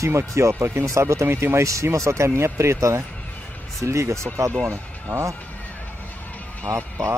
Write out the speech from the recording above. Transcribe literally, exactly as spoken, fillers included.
Estima aqui, ó. Pra quem não sabe, eu também tenho uma estima, só que a minha é preta, né? Se liga, socadona. Ó. Rapaz.